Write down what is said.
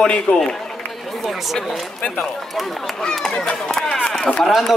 Bonico. Aparrando.